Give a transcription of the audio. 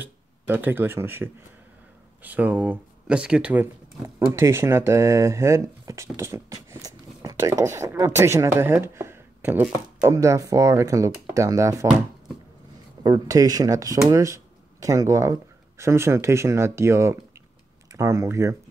The articulation was shit. So let's get to it. Rotation at the head, which doesn't take off. Rotation at the head. Can look up that far. I can look down that far. Rotation at the shoulders. Can go out. Submission rotation at the arm over here.